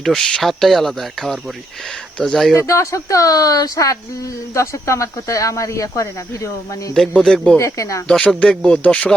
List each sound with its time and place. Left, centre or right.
0.0 s speech: centre
2.6 s speech: left
7.1 s speech: centre
7.6 s speech: left
8.4 s speech: centre